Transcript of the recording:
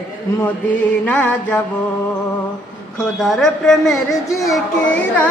Medina যাব। খোদার প্রেমের জিকির।